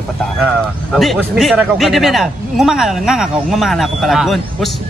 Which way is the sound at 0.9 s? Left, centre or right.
Centre.